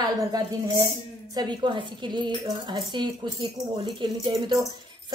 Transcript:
साल भर का दिन है, सभी को हंसी के लिए हंसी खुशी खूब होली खेलनी चाहिए मित्रों।